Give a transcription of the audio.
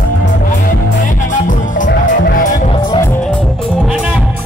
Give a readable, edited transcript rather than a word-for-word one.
Ɛyɛ Nana Bonsu, Abrɔpɛ nkɔsoɔ hene. Nana.